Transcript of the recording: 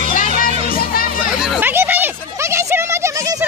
Bagi, bagi. Bagi Aisyah Ramadan, bagi Aisyah.